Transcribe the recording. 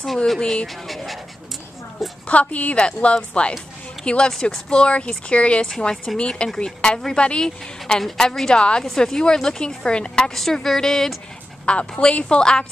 Absolutely puppy that loves life. He loves to explore, he's curious, he wants to meet and greet everybody and every dog. So if you are looking for an extroverted, playful, active